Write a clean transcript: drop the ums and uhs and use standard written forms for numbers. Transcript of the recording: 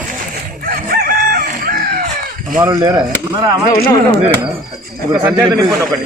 అమ్మారు లేరా? మీరేనా? సంచి నింపండి ఒకటి.